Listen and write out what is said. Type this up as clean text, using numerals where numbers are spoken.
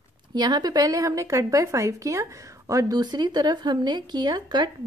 यहाँ पे पहले हमने कट बाय 5 किया और दूसरी तरफ हमने किया कट।